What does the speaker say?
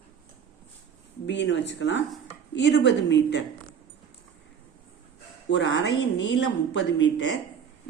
பின்னு வச்சுக்கலாம், 20 மீட்டர். ஒரு அறையின் நீளம் 30 மீட்டர்.